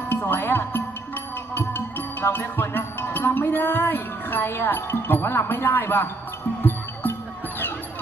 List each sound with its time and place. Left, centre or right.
0.1 s music: left